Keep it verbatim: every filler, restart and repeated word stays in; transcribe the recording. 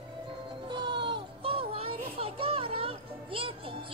Oh, all right, if I gotta. You think